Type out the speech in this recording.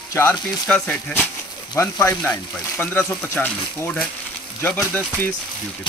4 piece का set है, 1595, 1595 code है। जबरदस्त पीस, ब्यूटीफुल।